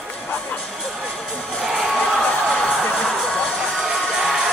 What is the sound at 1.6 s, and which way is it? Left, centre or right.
Music, centre.